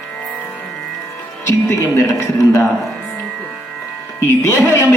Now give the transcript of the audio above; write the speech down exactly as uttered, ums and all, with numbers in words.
ಚಿಂತೆ ಎಂಬ ಎರಡು ಅಕ್ಷರದಿಂದ ಈ ದೇಹ ಎಂಬ.